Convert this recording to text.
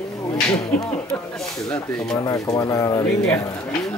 Kemana larinya?